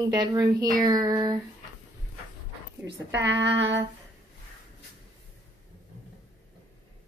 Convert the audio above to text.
Bedroom here. Here's the bath.